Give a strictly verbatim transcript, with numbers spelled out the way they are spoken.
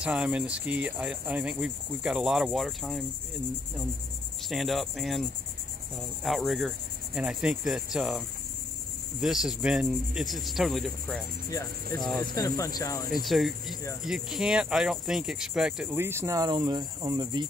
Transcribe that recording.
Time in the ski. I, I think we've we've got a lot of water time in on stand up and uh, outrigger, and I think that uh, this has been it's it's a totally different craft. Yeah, it's, it's been uh, and, a fun challenge. And so you, yeah. you can't, I don't think, expect, at least not on the on the V.